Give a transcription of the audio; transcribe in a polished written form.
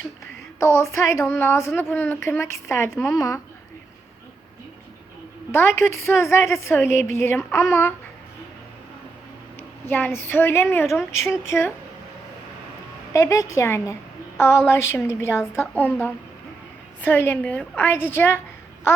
Da olsaydı onun ağzını burnunu kırmak isterdim ama daha kötü sözler de söyleyebilirim ama yani söylemiyorum çünkü bebek yani. Ağlar şimdi biraz da ondan söylemiyorum. Ayrıca.